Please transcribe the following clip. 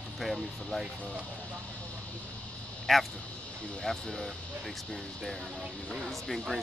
Prepared me for life after the experience there. And, you know, it's been great.